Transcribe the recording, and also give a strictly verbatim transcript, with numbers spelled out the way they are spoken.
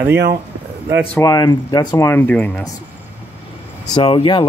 You know, that's why I'm that's why I'm doing this. So yeah.